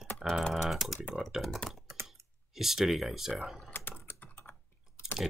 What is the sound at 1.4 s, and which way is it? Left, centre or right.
Speech, centre.